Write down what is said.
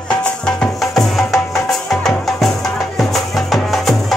(no speech)